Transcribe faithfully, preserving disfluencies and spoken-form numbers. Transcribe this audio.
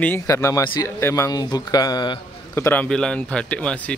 Ini karena masih emang buka keterampilan batik masih.